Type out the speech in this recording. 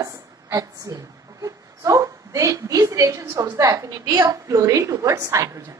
HCl. Okay. So these reaction shows the affinity of chlorine towards hydrogen.